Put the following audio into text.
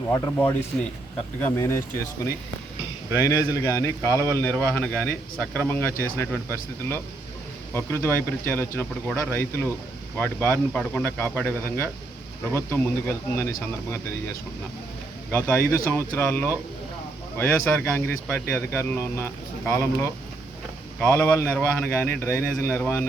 Water బాడీస్ని కరెక్ట్గా manage చేసుకుని డ్రైనేజీలు కానీ కాలువల నిర్వహణ కానీ సక్రమంగా చేసినటువంటి పరిస్థితుల్లో ప్రకృతి వైపరీత్యాలు వచ్చినప్పుడు కూడా రైతులు వాటి బారిన పడకుండా కాపాడే విధంగా ప్రభుత్వం ముందుకు వెళ్తుందని ఈ సందర్భంగా తెలియజేసుకుంటున్నాను. గత 5 సంవత్సరాల్లో వైఎస్ఆర్ కాంగ్రెస్ పార్టీ అధికారంలో ఉన్న కాలంలో కాలువల నిర్వహణ కానీ డ్రైనేజీల నిర్వహణ.